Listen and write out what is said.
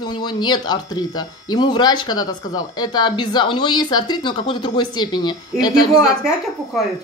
У него нет артрита. Ему врач когда-то сказал, это обязательно. У него есть артрит, но какой-то другой степени. И в него опять опухают?